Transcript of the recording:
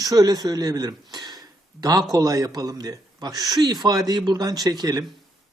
Şöyle söyleyebilirim. Daha kolay yapalım diye. Bak şu ifadeyi buradan çekelim.